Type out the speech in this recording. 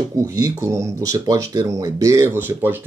Currículo, você pode ter um EB, você pode ter